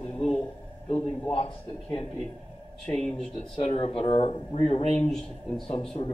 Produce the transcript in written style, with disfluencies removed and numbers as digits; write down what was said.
Little building blocks that can't be changed, etc., but are rearranged in some sort of